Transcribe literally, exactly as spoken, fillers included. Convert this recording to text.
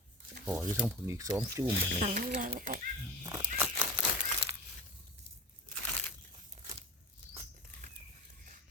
โอ้อยู่ทั้งผลอีกสองจุ่มเลย หลังยางเลย